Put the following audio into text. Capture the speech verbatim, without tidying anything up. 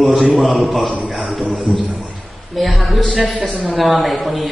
On se Jumalan lupaus, minkä hän antoi mulle uutena vuotena. Men jag har Guds löfte som han gav mig på.